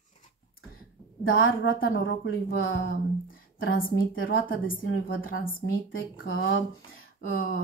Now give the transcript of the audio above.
Dar roata norocului vă transmite, roata destinului vă transmite că